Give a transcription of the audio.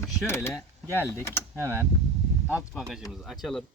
Şöyle geldik, hemen alt bagajımızı açalım.